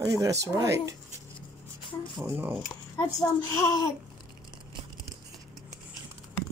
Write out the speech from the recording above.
Hey, that's right. Oh no. Have some head.